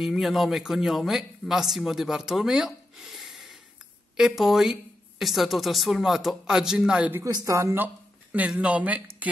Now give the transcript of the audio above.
Il mio nome e cognome, Massimo De Bartolomeo, e poi è stato trasformato a gennaio di quest'anno nel nome che